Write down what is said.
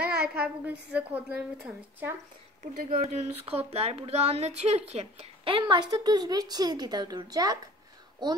Ben Alper, bugün size kodlarımı tanıtacağım. Burada gördüğünüz kodlar burada anlatıyor ki en başta düz bir çizgide duracak.